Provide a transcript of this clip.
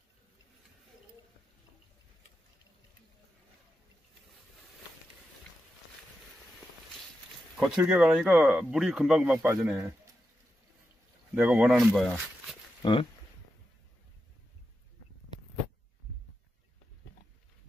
거칠게 가니까 물이 금방금방 빠지네. 내가 원하는 바야. 어?